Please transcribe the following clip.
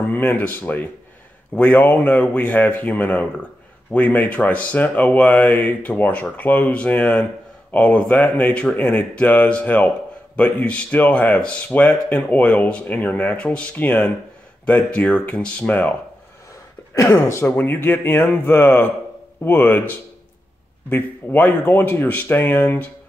Tremendously. We all know we have human odor. We may try Scent-A-Way to wash our clothes in, all of that nature, and it does help. But you still have sweat and oils in your natural skin that deer can smell. So when you get in the woods, while you're going to your stand